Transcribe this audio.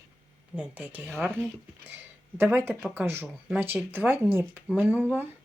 Гляньте, який гарний. Давайте покажу. Значить, 2 дні минуло.